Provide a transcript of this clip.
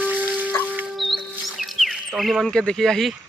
तो मन के देखिए ही।